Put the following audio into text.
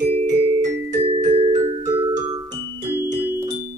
(no speech)